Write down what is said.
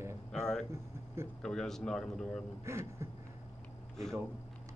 All right. Couple guys just knock on the door. And Big old.